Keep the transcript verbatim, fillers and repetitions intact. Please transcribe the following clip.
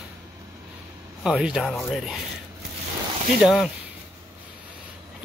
Oh, he's done already. He's done.